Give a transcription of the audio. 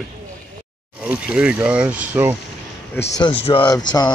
Okay guys, so it's test drive time.